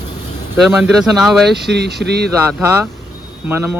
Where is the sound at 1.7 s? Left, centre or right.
Right.